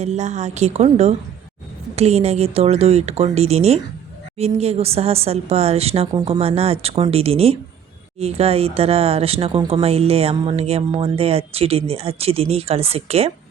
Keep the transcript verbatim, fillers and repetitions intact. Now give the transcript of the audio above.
ಎಲ್ಲ ಹಾಕಿಕೊಂಡು ಕ್ಲೀನಾಗಿ ತೊಳೆದು ಇಟ್ಕೊಂಡಿದ್ದೀನಿ. ಬಿಂದಿಗೆಗೂ ಸಹ ಸ್ವಲ್ಪ ಅರಿಶಿನ ಕುಂಕುಮನ ಹಚ್ಕೊಂಡಿದ್ದೀನಿ. ಈಗ ಈ ಥರ ಅರಿಶಿನ ಕುಂಕುಮ ಇಲ್ಲೇ ಅಮ್ಮನಿಗೆ ಮುಂದೆ ಹಚ್ಚಿಡೀನಿ ಹಚ್ಚಿದ್ದೀನಿ ಕಳಸಕ್ಕೆ.